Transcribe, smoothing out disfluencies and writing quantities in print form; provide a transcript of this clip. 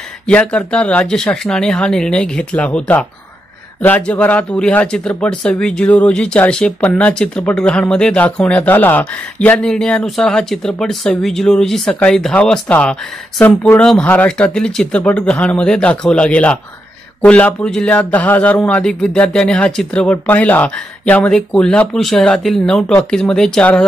याकरता राज्य शासनाने हा निर्णय घेतला होता. राज्यभरात उरी हा चित्रपट 26 जुलै रोजी 450 चित्रपटगृहांमध्ये दाखवण्यात आला. या निर्णयानुसार हा चित्रपट 26 जुलै रोजी सकाळी 10 वाजता संपूर्ण महाराष्ट्रातील चित्रपटगृहांमध्ये दाखवला गेला. कोल्हापूर जिल्ह्यात 10,000हून अधिक विद्यार्थ्यांनी हा चित्रपट पाहिला. यामध्ये कोल्हापूर शहरातील 9 टॉकीजमध्ये 4,000.